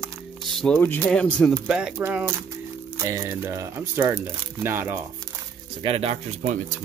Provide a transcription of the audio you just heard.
Slow jams in the background, and I'm starting to nod off. So I got a doctor's appointment tomorrow.